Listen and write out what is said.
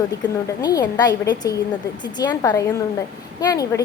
ചോദിക്കുന്നുണ്ട്, നീ എന്താ ഇവിടെ ചെയ്യുന്നത്? ജിജിയാൻ പറയുന്നുണ്ട്, ഞാൻ ഇവിടെ.